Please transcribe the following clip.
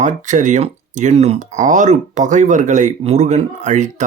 ஆச்சரியம் என்னும் 6 பகைவர்களை முருகன் அழித்தார்.